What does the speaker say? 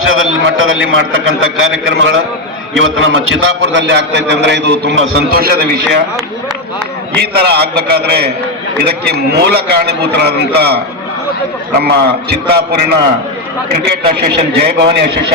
ರಾಷ್ಟ್ರದಲ್ಲಿ ಮಟ್ಟದಲ್ಲಿ ಮಾಡ್ತಕ್ಕಂಥ ಕಾರ್ಯಕ್ರಮಗಳು ಇವತ್ತು ನಮ್ಮ ಚಿತ್ತಾಪುರದಲ್ಲಿ ಆಗ್ತೈತೆ ಅಂದ್ರೆ ಇದು ತುಂಬಾ ಸಂತೋಷದ ವಿಷಯ. ಈ ತರ ಆಗ್ಬೇಕಾದ್ರೆ ಇದಕ್ಕೆ ಮೂಲ ಕಾರಣೀಭೂತರಾದಂತ ನಮ್ಮ ಚಿತ್ತಾಪುರಿನ cricket association, Jayabhavani association.